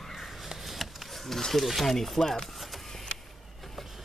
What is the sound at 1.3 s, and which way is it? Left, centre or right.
Speech, centre.